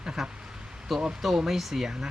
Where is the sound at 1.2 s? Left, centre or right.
Centre.